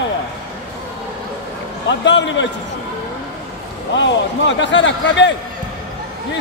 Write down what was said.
Поддавливай чуть-чуть. Ма, дахарак, пробей.